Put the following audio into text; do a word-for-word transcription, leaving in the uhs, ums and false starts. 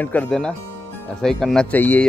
कर देना, ऐसा ही करना चाहिए।